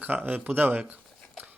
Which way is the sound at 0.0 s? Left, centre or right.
Right.